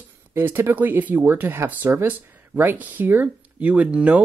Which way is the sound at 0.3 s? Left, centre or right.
Right.